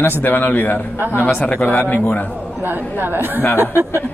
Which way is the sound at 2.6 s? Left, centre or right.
Right.